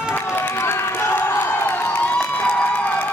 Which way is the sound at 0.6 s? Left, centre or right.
Left.